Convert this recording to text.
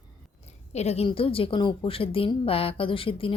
এটা কিন্তু যে কোনো উপোসের দিন বা একাদশীর দিনে।